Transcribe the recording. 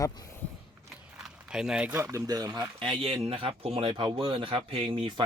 ครับ ภายในก็เดิมๆครับ แอร์เย็นนะครับพวงมาลัย power นะครับ เพลงมีไฟ